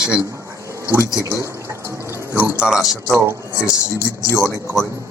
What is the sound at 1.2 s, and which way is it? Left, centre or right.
Speech, right.